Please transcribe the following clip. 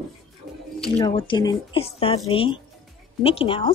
Y luego tienen esta de Mickey Mouse.